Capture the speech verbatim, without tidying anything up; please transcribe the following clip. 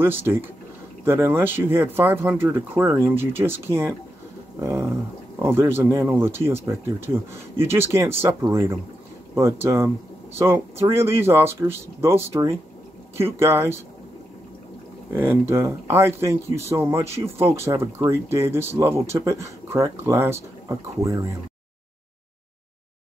That unless you had five hundred aquariums, you just can't, uh, oh, there's a Nanolatias back there too. You just can't separate them. But, um, so three of these Oscars, those three, cute guys. And, uh, I thank you so much. You folks have a great day. This is Lovell Tippett, Cracked Glass Aquarium.